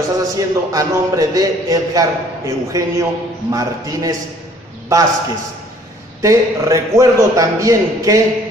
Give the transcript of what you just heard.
Estás haciendo a nombre de Edgar Eugenio Martínez Vázquez. Te recuerdo también que